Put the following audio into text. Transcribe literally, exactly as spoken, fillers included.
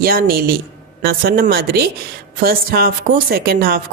யா நீலி. நான் சொன்ன மாதிரி ஃபர்ஸ்ட் ஹாஃப்க்கும் செகண்ட் ஹாஃப்க்கும்.